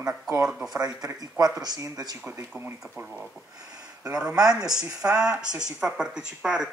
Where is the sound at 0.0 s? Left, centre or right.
Right.